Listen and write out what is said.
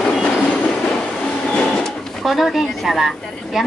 この電車は。